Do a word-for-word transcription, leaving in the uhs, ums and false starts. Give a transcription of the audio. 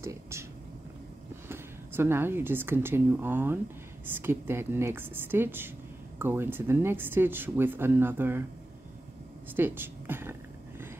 Stitch. So now you just continue on, skip that next stitch, go into the next stitch with another stitch.